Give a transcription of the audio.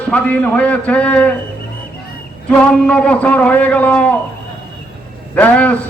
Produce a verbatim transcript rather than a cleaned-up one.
স্বাধীন হয়েছে, চুয়ান্ন বছর হয়ে গেল দেশ।